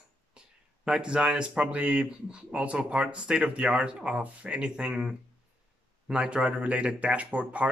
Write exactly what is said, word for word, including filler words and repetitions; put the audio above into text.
Knight Design is probably also part state of the art of anything Knight Rider related dashboard part.